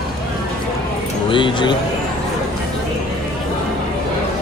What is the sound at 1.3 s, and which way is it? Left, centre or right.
Speech, centre.